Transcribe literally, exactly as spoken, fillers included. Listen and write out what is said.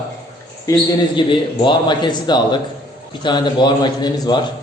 Bildiğiniz gibi buhar makinesi de aldık. Bir tane de buhar makinemiz var.